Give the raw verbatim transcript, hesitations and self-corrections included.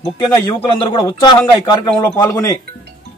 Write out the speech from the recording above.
ముఖ్యంగా యువకులందరూ కూడా ఉత్సాహంగా ఈ కార్యక్రమంలో పాల్గొని.